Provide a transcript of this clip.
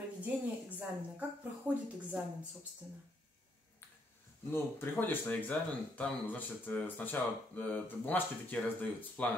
Проведение экзамена. Как проходит экзамен, собственно? Ну, приходишь на экзамен, там, значит, сначала бумажки такие раздают с планом.